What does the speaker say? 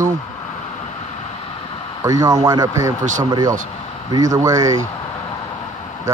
or you're gonna wind up paying for somebody else. But either way,